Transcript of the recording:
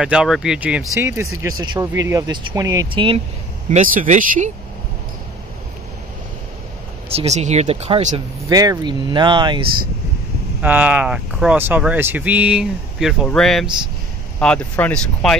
Delray Buick GMC. This is just a short video of this 2018 Mitsubishi. As you can see here, the car is a very nice crossover SUV, beautiful rims. The front is quite